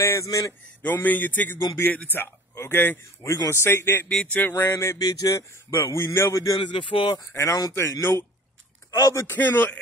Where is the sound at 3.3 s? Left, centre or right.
Left.